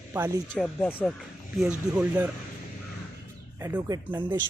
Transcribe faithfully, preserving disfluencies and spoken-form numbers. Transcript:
पालीचे अभ्यासक, P H D holder advocate Nandesh.